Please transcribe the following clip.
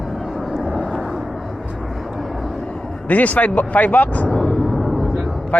This is $5?